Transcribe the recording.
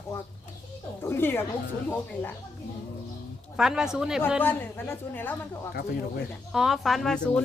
ออกตัวนี้อะ606นี่ล่ะ ฝันว่าศูนย์ให้เพิ่น ก่อนนี่ฝันว่าศูนย์ให้เรามันก็ออก ครับ 06คือกัน อ๋อฝันว่าศูนย์